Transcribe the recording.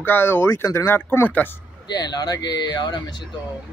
Volviste a entrenar, ¿cómo estás? Bien, la verdad que ahora me siento